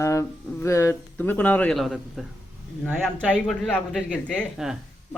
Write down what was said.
तुम्ही कोणावर गेला होता तिथं? नाही, आमच्या आई वडील अगोदर गेलते. हां.